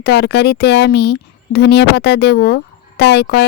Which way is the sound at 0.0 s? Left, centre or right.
Left.